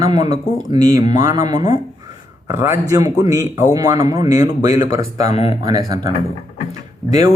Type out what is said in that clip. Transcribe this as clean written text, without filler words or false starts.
జనమునకు నీ మానమును, రాజ్యముకు నీ అవమానమును నేను బయలుపరుస్తాను అనేసి అంటున్నాడు. దేవుడు.